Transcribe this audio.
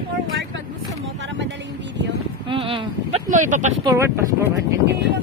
Forward pag gusto mo para madaling video. Ba't mo ipapas forward? Pass forward din.